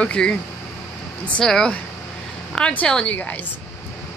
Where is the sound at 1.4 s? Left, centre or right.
Centre.